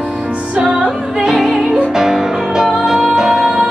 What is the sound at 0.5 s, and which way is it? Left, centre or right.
Music, right.